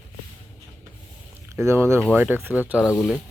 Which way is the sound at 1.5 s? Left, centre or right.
Right.